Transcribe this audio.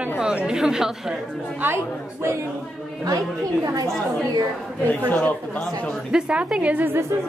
Unquote new building. When I came to high school here, they first opened the section. The sad thing is this is